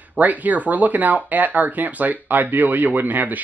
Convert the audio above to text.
Right here, if we're looking out at our campsite, ideally you wouldn't have the